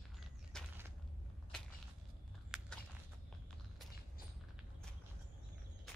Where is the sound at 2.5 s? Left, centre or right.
Centre.